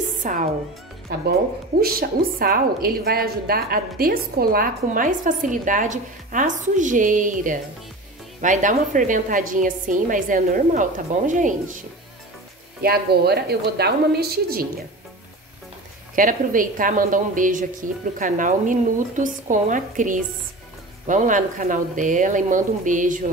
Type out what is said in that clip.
Sal, tá bom? O sal, ele vai ajudar a descolar com mais facilidade a sujeira. Vai dar uma ferventadinha assim, mas é normal, tá bom, gente? E agora eu vou dar uma mexidinha. Quero aproveitar e mandar um beijo aqui pro canal Minutos com a Cris. Vão lá no canal dela e manda um beijo.